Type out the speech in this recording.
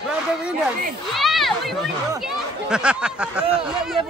We are the winners. Yeah, we won.